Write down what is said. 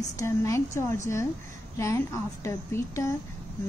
Mr. McGeorge ran after Peter.